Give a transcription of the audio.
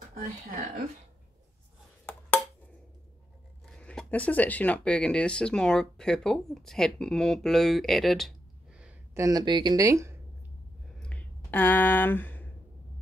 I have, this is actually not burgundy, this is more purple. It's had more blue added than the burgundy.